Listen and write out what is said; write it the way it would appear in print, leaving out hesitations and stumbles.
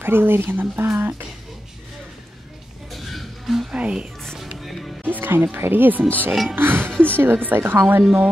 Pretty lady in the back. All right. She's kind of pretty, isn't she? She looks like Holland Mold.